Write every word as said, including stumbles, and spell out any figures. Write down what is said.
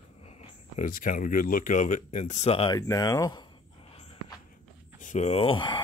There's kind of a good look of it inside now. So.